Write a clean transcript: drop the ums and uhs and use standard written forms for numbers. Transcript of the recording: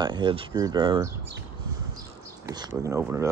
Head screwdriver, just so we can open it up.